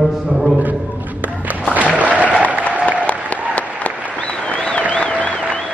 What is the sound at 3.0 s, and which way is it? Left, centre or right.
Applause, left.